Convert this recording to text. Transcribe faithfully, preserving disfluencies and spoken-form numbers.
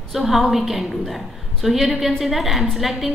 So how we can do that? So here you can see that I am selecting